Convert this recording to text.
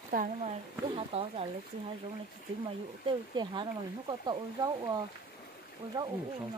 Ta mà cái hạt tỏ ra là chỉ hạt giống là chỉ mà dụ tiêu chỉ hạt mà nó có tổ rau.